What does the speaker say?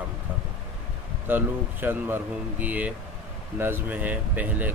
था। तलूक चंद मरहूम की ये नज़्म है पहले।